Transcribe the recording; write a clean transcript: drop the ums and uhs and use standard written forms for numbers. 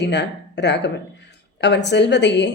ராகவன். அவன் செல்வதையே.